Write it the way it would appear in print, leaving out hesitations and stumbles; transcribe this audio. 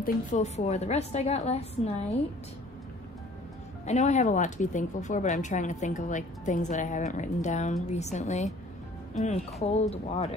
Thankful for the rest I got last night. I know I have a lot to be thankful for, but I'm trying to think of like things that I haven't written down recently. Cold water.